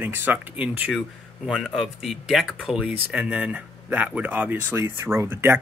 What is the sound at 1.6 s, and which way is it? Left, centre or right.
Speech, centre.